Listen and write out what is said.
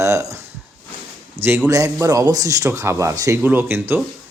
যেগুলো একবার অবশিষ্ট খাবার সেইগুলো কিন্তু।